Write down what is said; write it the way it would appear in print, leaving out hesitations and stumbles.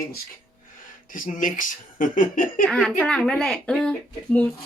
Engelsk. Det er sådan en mix. อาหารฝรั่งนั่นแหละ เออหมู